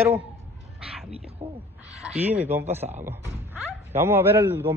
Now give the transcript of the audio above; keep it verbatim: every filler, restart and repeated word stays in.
Ah, viejo. Y mi compa Sama. Vamos a ver al